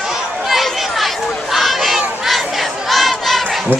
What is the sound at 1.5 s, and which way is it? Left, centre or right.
Crowd, centre.